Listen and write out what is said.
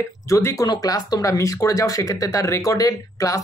যদি কোনো ক্লাস তোমরা মিস করে যাও, সেক্ষেত্রে তার রেকর্ডেড ক্লাস।